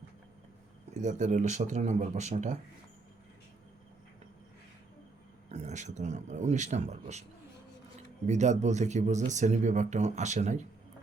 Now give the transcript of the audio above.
বিদাতের হলো 17 নম্বর প্রশ্নটা, 17 নম্বর, 19 নম্বর প্রশ্ন। বিদাত বলতে কি বোঝে? শ্রেণী বিভাগটা আসে নাই।